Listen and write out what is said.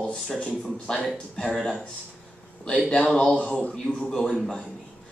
Stretching from planet to paradise. Lay down all hope, you who go in by me.